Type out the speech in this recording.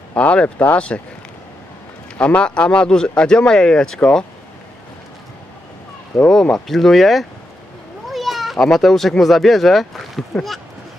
Ale ptaszek. A ma duże. A gdzie ma jajeczko? Tu ma. Pilnuje? Pilnuje. A Mateuszek mu zabierze? Nie.